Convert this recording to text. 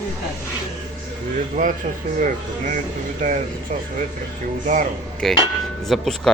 Два часових. Одне відповідає за час витримки удару. Окей. Запускай.